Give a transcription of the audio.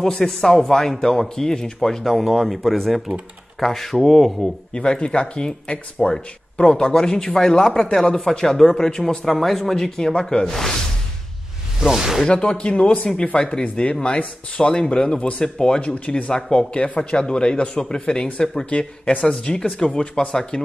Você salvar então aqui, a gente pode dar um nome, por exemplo, cachorro, e vai clicar aqui em Export. Pronto, agora a gente vai lá para a tela do fatiador para eu te mostrar mais uma diquinha bacana. Pronto, eu já estou aqui no Simplify 3D, mas só lembrando, você pode utilizar qualquer fatiador aí da sua preferência, porque essas dicas que eu vou te passar aqui no